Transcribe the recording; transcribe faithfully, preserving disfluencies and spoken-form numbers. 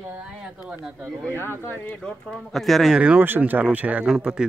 અત્યારે અહીંયા રિનોવેશન ચાલુ છે આ ગણપતિ.